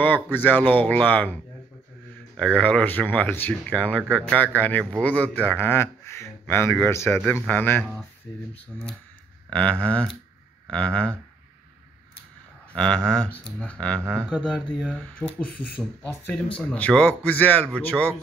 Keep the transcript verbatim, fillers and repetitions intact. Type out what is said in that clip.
Çok güzel oğlan. Хороший мальчик. А ну-ка, как они будут, ага. Ben gösterdim hani. Aferin sana. Aha. Aha. Aha. Sana. Aha. Bu kadardı ya. Çok uslusun. Aferin sana. Çok güzel bu, çok.